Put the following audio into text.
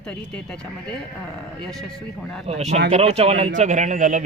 तरी ते त्याच्यामध्ये यशस्वी होणार नाही. शंकरराव चव्हाणांचं घराणं झालं.